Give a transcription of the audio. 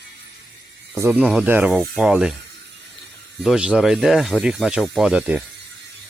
З одного дерева впали. Дощ зараз йде, горіх почав падати.